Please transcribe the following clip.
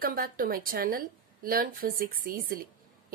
Welcome back to my channel, Learn Physics Easily.